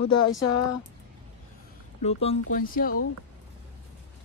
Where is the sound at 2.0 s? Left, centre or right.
Centre.